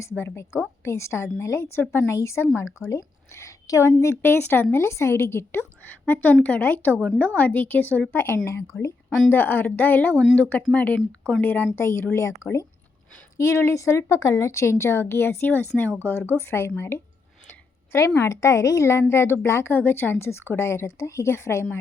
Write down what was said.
ಬರಬೇಕು. ಪೇಸ್ಟ್ ಆದಮೇಲೆ ಇದು ಸ್ವಲ್ಪ ನೈಸಾಗಿ ಮಾಡ್ಕೊಳ್ಳಿ. ಒಂದು ಪೇಸ್ಟ್ ಆದಮೇಲೆ ಸೈಡಿಗಿಟ್ಟು ಮತ್ತೊಂದು ಕಡಾಯಿ ತೊಗೊಂಡು ಅದಕ್ಕೆ ಸ್ವಲ್ಪ ಎಣ್ಣೆ ಹಾಕ್ಕೊಳ್ಳಿ. ಒಂದು ಅರ್ಧ ಇಲ್ಲ ಒಂದು ಕಟ್ ಮಾಡಿ ಇಟ್ಕೊಂಡಿರೋಂಥ ಈರುಳ್ಳಿ ಹಾಕ್ಕೊಳ್ಳಿ. ಈರುಳ್ಳಿ ಸ್ವಲ್ಪ ಕಲರ್ ಚೇಂಜ್ ಆಗಿ ಹಸಿ ವಾಸನೆ ಹೋಗೋವರೆಗೂ ಫ್ರೈ ಮಾಡಿ. ಫ್ರೈ ಮಾಡ್ತಾಯಿರಿ, ಇಲ್ಲಾಂದರೆ ಅದು ಬ್ಲ್ಯಾಕ್ ಆಗೋ ಚಾನ್ಸಸ್ ಕೂಡ ಇರುತ್ತೆ. ಹೀಗೆ ಫ್ರೈ ಮಾಡಿ.